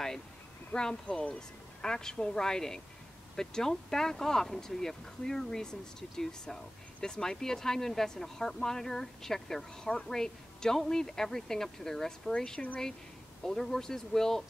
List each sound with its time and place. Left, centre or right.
0.7 s speech: centre